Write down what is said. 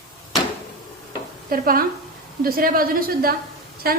तर पहा, दुसऱ्या बाजूने सुद्धा छान.